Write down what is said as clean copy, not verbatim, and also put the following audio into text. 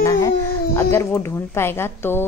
है। अगर वो ढूंढ पाएगा तो।